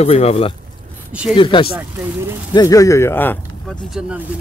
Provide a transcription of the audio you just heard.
Koyayım abla. Şey Birkaç. Ne? Yo yo yo. Ha. Patlıcanlar.